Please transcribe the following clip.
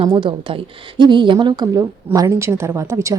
నమోదు అవుతాయి. ఇవి యమలోకంలో మరణించిన తర్వాత విచారణ.